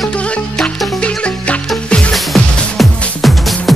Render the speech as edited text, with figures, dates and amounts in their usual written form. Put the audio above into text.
Good, got to feel it, got to feel it.